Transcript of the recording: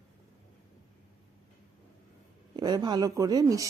এবারে ভালো করে মিশিয়ে।